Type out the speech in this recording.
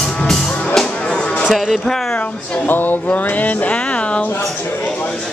Teddy Pearl, over and out.